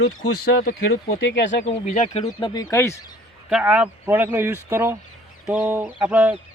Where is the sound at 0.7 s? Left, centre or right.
Left.